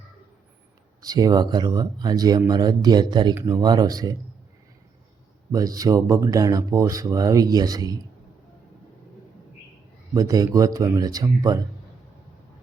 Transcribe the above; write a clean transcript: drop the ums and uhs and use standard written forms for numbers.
સેવા કરવા. આજે અમારા 11 તારીખનો વારો છે. બસ જો બગદાણા પહોંચવા આવી ગયા છે. બધાય ગોતવા મળે ચંપલ.